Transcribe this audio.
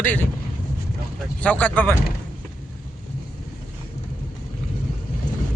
रे रे. चौकात बाबा.